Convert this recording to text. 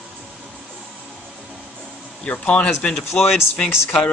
Your pawn has been deployed. Sphinx, Cairo,